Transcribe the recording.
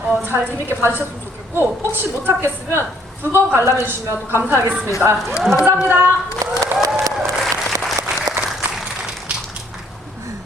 잘 재밌게 봐주셨으면 좋겠고 혹시 못 찾겠으면 두 번 관람해 주시면 감사하겠습니다. 감사합니다.